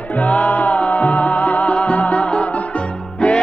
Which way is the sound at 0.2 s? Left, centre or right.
Left.